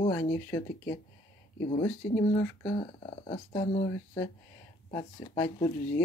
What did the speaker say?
Они все-таки и в росте немножко остановятся. Подсыпать буду.